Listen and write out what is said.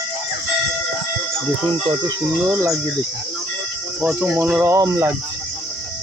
দেখুন কত সুন্দর লাগছে, দেখুন কত মনোরম লাগছে।